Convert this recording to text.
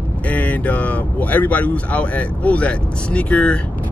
And well, everybody was out at, what was that? Sneaker.